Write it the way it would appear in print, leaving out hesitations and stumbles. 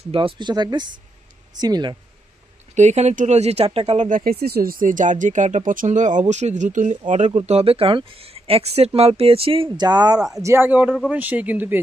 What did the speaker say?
Blouse পিসটা থাকবে similar. তো এখানে টোটাল যে চারটা কালার দেখাইছি, সে যার যে কালারটা পছন্দ হয় অবশ্যই দ্রুত অর্ডার করতে হবে, কারণ এক সেট মাল পেয়েছি, যার যে আগে অর্ডার করবেন সেই কিন্তু পেয়ে।